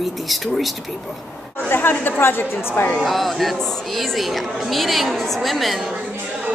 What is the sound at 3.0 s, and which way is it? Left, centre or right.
A woman's voice, centre.